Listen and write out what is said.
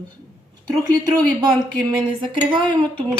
Трьохлітрові банки ми не закриваємо, тому